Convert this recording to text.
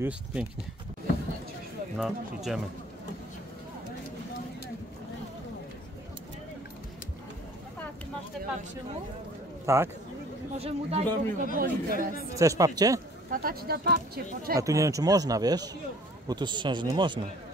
Jest pięknie. No, idziemy. A ty masz te papcie mu? Tak. Może mu daj, bo go boli teraz. Chcesz papcie? Tata ci da papcie, poczekaj. A tu nie wiem, czy można, wiesz? Bo tu słyszałem, że nie można.